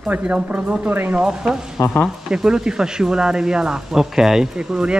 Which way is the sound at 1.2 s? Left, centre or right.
Right.